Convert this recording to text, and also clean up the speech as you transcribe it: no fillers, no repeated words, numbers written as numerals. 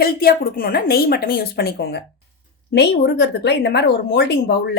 ஹெல்த்தியாக கொடுக்கணுன்னா நெய் மட்டுமே யூஸ் பண்ணிக்கோங்க. நெய் உருகிறதுக்குள்ள இந்த மாதிரி ஒரு மோல்டிங் பவுலில்